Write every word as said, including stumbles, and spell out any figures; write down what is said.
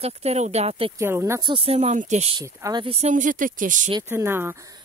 Kterou dáte tělu, na co se mám těšit. Ale vy se můžete těšit na